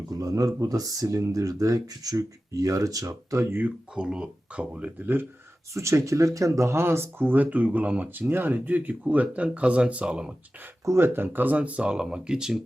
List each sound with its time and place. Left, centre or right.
0.1 s speech: right
3.9 s speech: centre
5.7 s speech: right; by 10.3 s centre
10.8 s speech: right; by 12.5 s centre